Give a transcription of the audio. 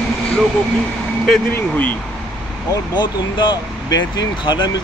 लोगों की गैदरिंग हुई और बहुत उम्दा बेहतरीन खाना मिलता।